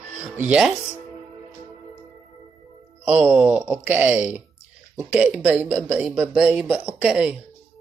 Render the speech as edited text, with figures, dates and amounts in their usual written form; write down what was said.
Yes? Oh, okay. Okay, baby, baby, baby, okay.